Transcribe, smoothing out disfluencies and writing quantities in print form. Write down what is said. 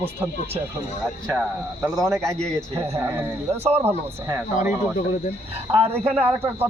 অবস্থান করছে এখন। আচ্ছা, তাহলে তো অনেক এগিয়ে গেছে। হ্যাঁ, আলহামদুলিল্লাহ, সবার ভালোবাসা। হ্যাঁ, সবার ভালোবাসা। ইউটিউবটা করে দেন। আর এখানে আরেকটা কথা।